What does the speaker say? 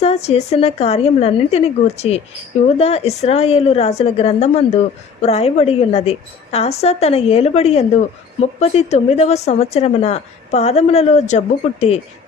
చేసిన కార్యములన్నింటిని గూర్చి యూదా ఇశ్రాయేలు రాజుల గ్రంథమందు వ్రాయబడి ఉన్నది. ఆసా తన ఏలుబడి యందు 39వ సంవత్సరమున పాదములలో జబ్బు పుట్టి.